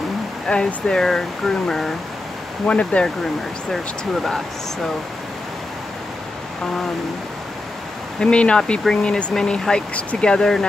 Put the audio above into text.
As their groomer, one of their groomers. There's two of us, so I may not be bringing as many hikes together.